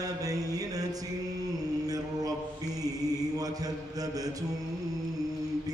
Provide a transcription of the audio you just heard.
بينة من ربي وكذبتم.